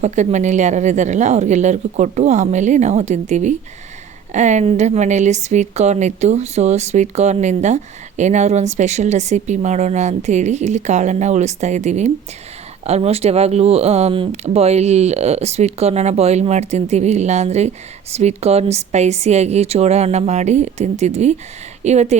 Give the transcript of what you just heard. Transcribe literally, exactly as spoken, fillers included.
ಪಕ್ಕದ ಮನೇಲಿ ಯಾರು ಇದ್ದಾರಲ್ಲ, ಅವ್ರಿಗೆಲ್ಲರಿಗೂ ಕೊಟ್ಟು ಆಮೇಲೆ ನಾವು ತಿಂತೀವಿ. ಆ್ಯಂಡ್ ಮನೇಲಿ ಸ್ವೀಟ್ ಕಾರ್ನ್ ಇತ್ತು. ಸೊ ಸ್ವೀಟ್ ಕಾರ್ನಿಂದ ಏನಾದರೂ ಒಂದು ಸ್ಪೆಷಲ್ ರೆಸಿಪಿ ಮಾಡೋಣ ಅಂಥೇಳಿ ಇಲ್ಲಿ ಕಾಳನ್ನು ಉಳಿಸ್ತಾ ಇದ್ದೀವಿ. ಆಲ್ಮೋಸ್ಟ್ ಯಾವಾಗಲೂ ಬಾಯ್ಲ್ ಸ್ವೀಟ್ ಕಾರ್ನನ್ನು ಬಾಯ್ಲ್ ಮಾಡಿ ತಿಂತೀವಿ, ಇಲ್ಲಾಂದರೆ ಸ್ವೀಟ್ ಕಾರ್ನ್ ಸ್ಪೈಸಿಯಾಗಿ ಚೋಡವನ್ನು ಮಾಡಿ ತಿಂತಿದ್ವಿ. ಇವತ್ತು.